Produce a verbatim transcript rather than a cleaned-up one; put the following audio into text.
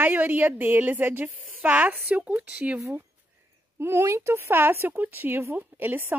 A maioria deles é de fácil cultivo, muito fácil cultivo. Eles são